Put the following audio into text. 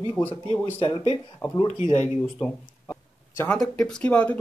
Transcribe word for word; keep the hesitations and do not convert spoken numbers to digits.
भी हो सकती है वो इस चैनल पे अपलोड की जाएगी दोस्तों। जहाँ तक टिप्स की बात है।